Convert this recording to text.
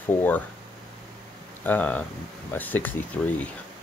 4 by 63.